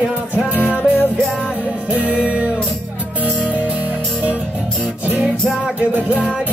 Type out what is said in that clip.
Our time has gotten stale. Tick tock in the clock.